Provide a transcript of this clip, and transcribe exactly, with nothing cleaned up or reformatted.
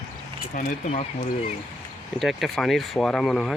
পানিতে মাছ মরে যাবে। এটা একটা পানির ফোয়ারা মনে হয়।